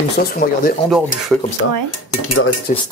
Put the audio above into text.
Une sauce qu'on va garder en dehors du feu comme ça, et qui va rester.